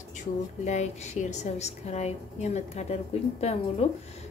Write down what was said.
Like፣ share፣ subscribe የምታደርጉኝ በሙሉ።